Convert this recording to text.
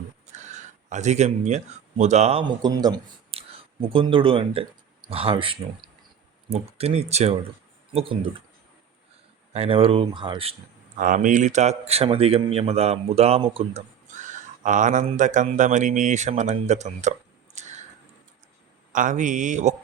అధిగమ్య ముదా ముకుందం. ముకుందుడు అంటే మహావిష్ణువు, ముక్తిని ఇచ్చేవాడు ముకుందుడు. ఆయన ఎవరు? మహావిష్ణువు. ఆమీలితాక్షమధిగమ్య ముదా ముకుందం ఆనందకందమనిమేషమనంగతంత్రం. అవి.